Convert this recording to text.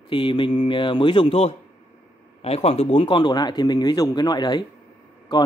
thì mình mới dùng thôi. Đấy, khoảng từ 4 con đổ lại thì mình mới dùng cái loại đấy. Còn.